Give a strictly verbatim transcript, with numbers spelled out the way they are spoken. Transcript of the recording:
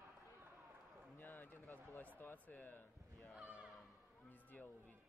У меня один раз была ситуация, я не сделал.